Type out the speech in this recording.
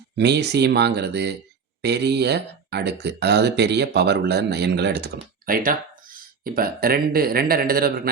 மீசிமாங்கிறது பெரிய அடுக்கு, அதாவது பெரிய பவர் உள்ள எண்களை எடுத்துக்கணும். ரைட்டா? இப்போ ரெண்டு ரெண்டை ரெண்டு தடவை.